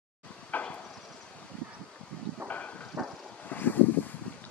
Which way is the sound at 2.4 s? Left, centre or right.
Left.